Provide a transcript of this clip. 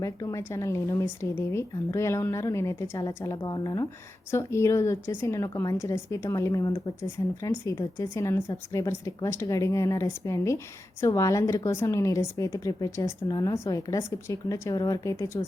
Back to my channel. నేను మీ శ్రీదేవి. అందరూ ఎలా ఉన్నారు? నేనైతే చాలా చాలా బాగున్నాను. సో ఈరోజు వచ్చేసి నేను ఒక మంచి రెసిపీతో మళ్ళీ మీ ముందుకు వచ్చేసాను ఫ్రెండ్స్. ఇది వచ్చేసి నన్ను సబ్స్క్రైబర్స్ రిక్వెస్ట్ అడిగిన రెసిపీ అండి. సో వాళ్ళందరి కోసం నేను ఈ రెసిపీ అయితే ప్రిపేర్ చేస్తున్నాను. సో ఎక్కడ స్కిప్ చేయకుండా చివరి వరకు అయితే.